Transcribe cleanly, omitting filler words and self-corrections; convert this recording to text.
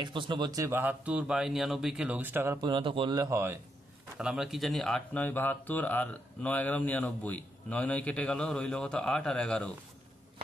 Next প্রশ্ন বলছে 72/99কে লঘিষ্ঠ আকারে পরিণত করলে হয়। তাহলে আমরা কি জানি 8 9 72 আর 9 11 99, 9 9 কেটে গেল, রইল কত 8 আর 11।